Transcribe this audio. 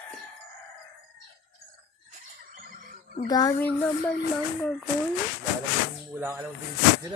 Dami naman mga gulay. Wala alam din sila.